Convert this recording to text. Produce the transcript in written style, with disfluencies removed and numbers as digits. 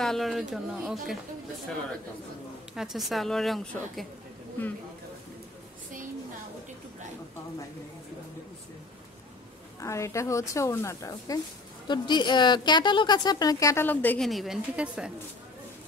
সালোয়ারের জন্য, ওকে। আচ্ছা, সালোয়ারের অংশ, ওকে। আর এটা হচ্ছে ওড়নাটা, ওকে। তো ক্যাটালগ আছে, আপনারা ক্যাটালগ দেখে নেবেন, ঠিক আছে?